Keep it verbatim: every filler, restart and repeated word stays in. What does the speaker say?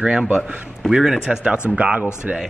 But we're gonna test out some goggles today.